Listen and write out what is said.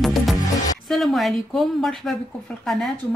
السلام عليكم، مرحبا بكم في القناة.